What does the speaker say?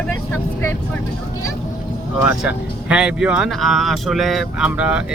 Subscribe করবেন, ওকে? ও আচ্ছা, হ্যাঁ এভরিওয়ান, আসলে আমরা।